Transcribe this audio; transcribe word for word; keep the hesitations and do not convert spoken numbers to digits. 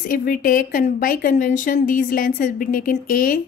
If we take con- by convention, these lengths have been taken A.